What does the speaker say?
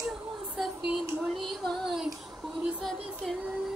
யூசஃபின் ஒளிவாய் ஒரு சதசில்.